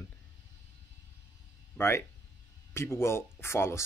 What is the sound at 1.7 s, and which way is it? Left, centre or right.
Speech, left.